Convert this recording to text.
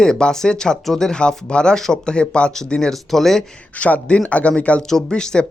বাসে ছাত্রদের হাফ ভাড়া সপ্তাহে 5 দিনের স্থলে 7 দিন আগামীকাল 24।